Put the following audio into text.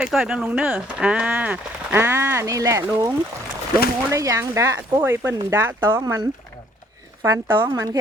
ก้อยๆ นะลุงเน่อ นี่แหละลุง ลุงฮู้แล้วยัง ดะก้วยเปิ้นดะต๊องมัน ฟันต๊องมันแค